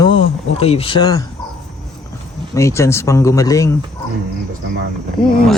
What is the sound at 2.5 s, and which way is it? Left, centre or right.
Speech, centre.